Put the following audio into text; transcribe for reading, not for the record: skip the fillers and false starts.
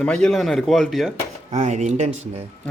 இந்த மையெல்லாம் என்ன குவாலிட்டியா? இது இன்டென்ஷன்.